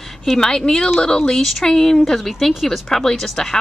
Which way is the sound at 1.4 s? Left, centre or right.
Centre.